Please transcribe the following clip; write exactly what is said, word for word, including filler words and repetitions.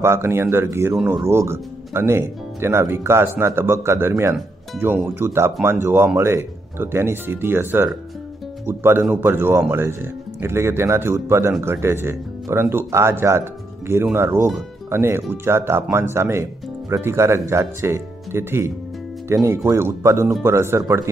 પાકની અંદર ગેરુનો રોગ અને તેના વિકાસના તબક્કા દરમિયાન જો ઊંચું તાપમાન જોવા મળે તો તેની સીધી અસર ઉત્પાદન ઉપર જોવા મળે છે, એટલે કે તેનાથી ઉત્પાદન ઘટે છે. પરંતુ આ જાત ગેરુના રોગ અને ઊંચા તાપમાન સામે પ્રતિકારક જાત છે, તેથી તેની કોઈ ઉત્પાદન ઉપર અસર પડતી.